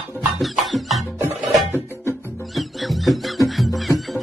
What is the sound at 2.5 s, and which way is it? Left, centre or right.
Music, centre.